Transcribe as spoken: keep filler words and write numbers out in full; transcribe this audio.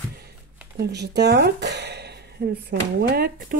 Także tak, rysołek. Tu.